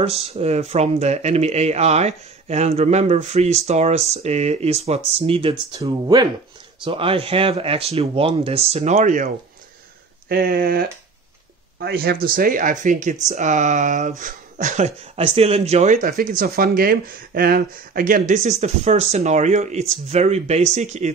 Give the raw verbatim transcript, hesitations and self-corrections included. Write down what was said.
Uh, from the enemy A I, and remember, three stars uh, is what's needed to win. So I have actually won this scenario. Uh, I have to say, I think it's uh, I still enjoy it. I think it's a fun game, and again, this is the first scenario. It's very basic. It